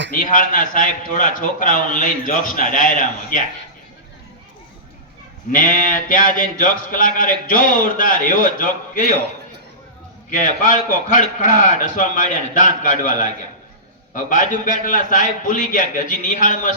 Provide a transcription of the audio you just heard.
નિહાળના સાહેબ થોડા છોકરાઓને લઈને જોક્સના ડાયરામાં ગયા ને ત્યાં જઈને જોક્સ કલાકાર એક જોરદાર એવો જોક કર્યો કે બાળકો ખડખડાટ હસવા માંડ્યા ને દાંત કાઢવા લાગ્યા. હવે બાજુ બેઠેલા સાહેબ ભૂલી ગયા કે હજી નિહાળમાં.